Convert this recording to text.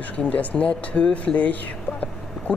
Geschrieben, der ist nett, höflich, hat